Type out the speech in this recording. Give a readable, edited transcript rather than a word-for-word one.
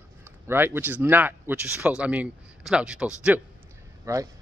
right? Which is not what you're supposed, I mean, it's not what you're supposed to do, right?